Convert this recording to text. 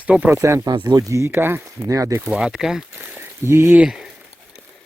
Стопроцентна злодійка, неадекватка. Її.